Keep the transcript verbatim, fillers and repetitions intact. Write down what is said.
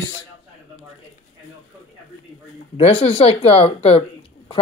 This is like uh, the.